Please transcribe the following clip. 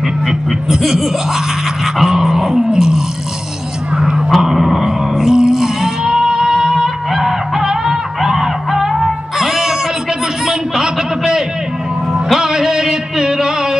अरे अकल के दुश्मन ताकत पे काहे इतराए।